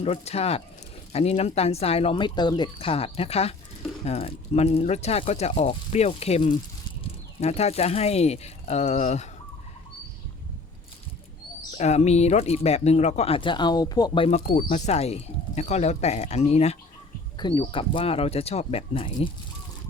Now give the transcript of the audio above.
รสชาติ อันนี้น้ำตาลทรายเราไม่เติมเด็ดขาดนะคะ มันรสชาติก็จะออกเปรี้ยวเค็ม นะถ้าจะให้ มีรสอีกแบบหนึ่งเราก็อาจจะเอาพวกใบมะกรูดมาใส่นะก็แล้วแต่อันนี้นะ ขึ้นอยู่กับว่าเราจะชอบแบบไหน